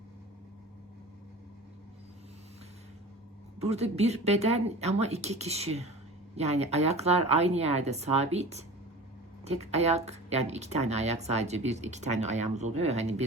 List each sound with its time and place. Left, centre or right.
3.6 s speech: centre
9.7 s speech: centre